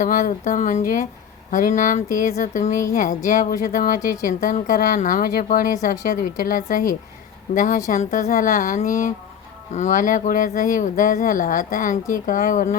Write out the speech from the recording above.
उत्तमात उत्तम म्हणजे हरिनाम, तेच तुम्ही घ्या. ज्या पुरुषोत्तमाचे चिंतन करा. नामजपाने साक्षात विठ्ठलाचाही दाह शांत झाला आणि वाल्या कोळ्याचाही उद्धार झाला. आता आणखी काय वर्णन.